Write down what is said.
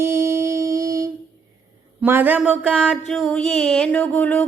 మదము కార్చు ఏనుగులు.